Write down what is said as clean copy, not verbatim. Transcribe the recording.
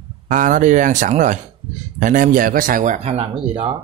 Nó đi rang sẵn rồi. Anh em về có xài quạt hay làm cái gì đó.